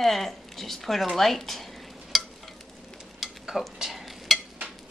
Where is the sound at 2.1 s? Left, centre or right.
Centre.